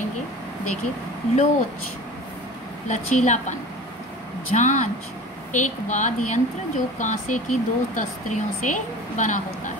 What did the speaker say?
देखिए, लोच लचीलापन, झांझ एक वाद्य यंत्र जो कांसे की दो तस्त्रियों से बना होता है।